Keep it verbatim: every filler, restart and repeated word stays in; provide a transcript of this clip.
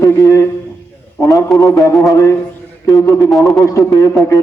গিয়ে ওনার কোনো ব্যবহারে কেউ যদি মনোকষ্ট পেয়ে থাকে।